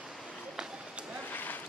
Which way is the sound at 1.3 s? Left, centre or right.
Left.